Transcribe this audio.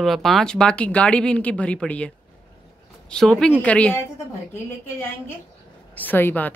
5, बाकी गाड़ी भी इनकी भरी पड़ी है। शॉपिंग करिए। आए थे तो भर के लेके जाएंगे। सही बात।